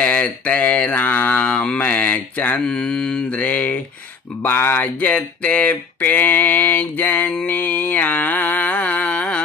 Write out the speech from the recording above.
रामचंद्र बाजत पेजनिया।